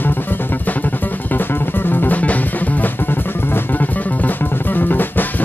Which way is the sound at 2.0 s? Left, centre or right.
Left.